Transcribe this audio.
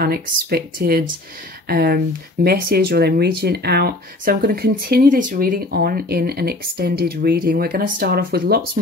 Unexpected message or them reaching out. So I'm going to continue this reading on in an extended reading. We're going to start off with lots